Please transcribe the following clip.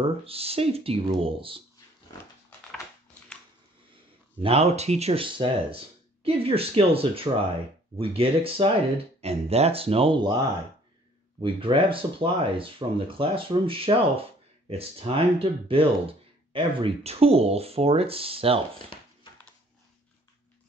Safety rules. Now teacher says, give your skills a try. We get excited, and that's no lie. We grab supplies from the classroom shelf. It's time to build every tool for itself.